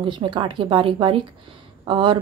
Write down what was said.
इसमें काट के बारीक बारीक। और।